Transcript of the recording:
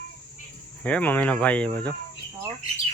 હે મમ્મીનો ભાઈ એ બધો.